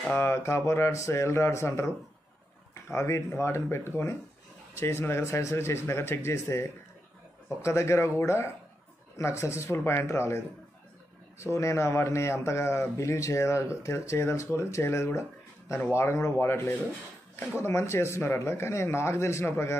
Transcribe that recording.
Copper rods, L rods అంటారు, అవి వాటిని పెట్టుకొని చేసిన దగ్గర సైడ్ సైడ్ చేసిన దగ్గర చెక్ చేస్తే ఒక్క దగ్గర కూడా నాకు సక్సెస్ఫుల్ పాయింట్ రాలేదు. సో నేను వాటిని అంతగా బిలీవ్ చేయదలుచుకోలేదు, చేయలేదు కూడా, దాన్ని వాడని కూడా వాడట్లేదు. కానీ కొంతమంది చేస్తున్నారు అట్లా. కానీ నాకు తెలిసిన ప్రకారం.